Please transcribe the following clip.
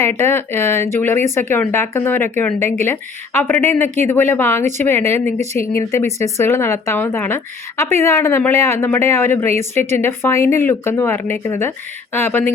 ആയിട്ട് ജ്വല്ലറീസൊക്കെ ഉണ്ടാക്കുന്നവരൊക്കെ ഉണ്ടെങ്കിൽ അവരുടെ നിന്നൊക്കെ ഇതുപോലെ വാങ്ങിച്ച് വേണമെങ്കിൽ നിങ്ങൾക്ക് ഇങ്ങനത്തെ ബിസിനസ്സുകൾ നടത്താവുന്നതാണ്. അപ്പോൾ ഇതാണ് നമ്മുടെ ആ ഒരു ബ്രേസ്ലെറ്റിന്റെ ഫൈനൽ ലുക്ക് എന്ന് പറഞ്ഞേക്കുന്നത്. അപ്പം.